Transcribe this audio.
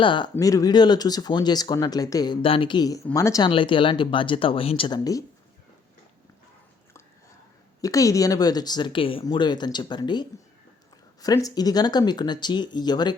మీరు వీడియోలో చూసి ఫోన్ చేసి కొన్నట్లయితే దానికి మన ఛానల్ అయితే ఎలాంటి బాధ్యత వహించదండి. ఇక ఇది 80 వచ్చేసరికి మూడో ఈత అని చెప్పారండి. ఫ్రెండ్స్, ఇది గనక మీకు నచ్చి ఎవరి